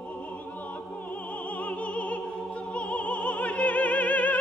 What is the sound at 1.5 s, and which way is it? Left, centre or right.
Opera, left.